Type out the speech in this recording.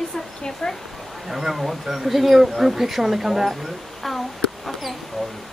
Is that the camper? I remember one time We're taking a group picture when they come back. Oh, okay.